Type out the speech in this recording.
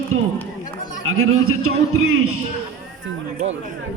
আগে রয়েছে 34। 3 বল।